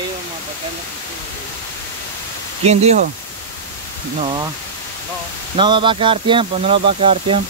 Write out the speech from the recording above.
¿Quién dijo? No. No nos va a quedar tiempo, no nos va a quedar tiempo.